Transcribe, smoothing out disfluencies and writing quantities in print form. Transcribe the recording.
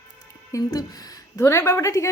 কিন্তু ধনের ব্যাপারটা ঠিক।